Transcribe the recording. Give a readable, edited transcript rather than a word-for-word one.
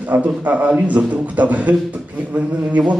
А линза вдруг там на него.